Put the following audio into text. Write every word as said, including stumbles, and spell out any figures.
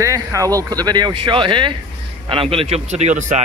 I will cut the video short here, and I'm gonna jump to the other side.